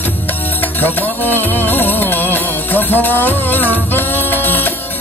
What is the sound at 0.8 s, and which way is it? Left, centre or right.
Music, left.